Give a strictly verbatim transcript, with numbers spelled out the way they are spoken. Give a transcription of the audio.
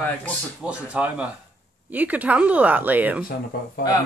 What's the, what's the timer? You could handle that, Liam. It's on about five.